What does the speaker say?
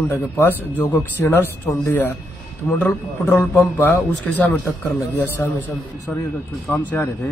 के पास जो चौंडी है, तो motor petrol pump है उसके सामने टक्कर लगी है सामने। सर ये काम से आ रहे थे।